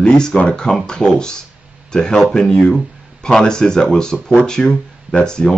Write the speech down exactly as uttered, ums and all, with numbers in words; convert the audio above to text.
Least gonna come close to helping you, policies that will support you. That's the only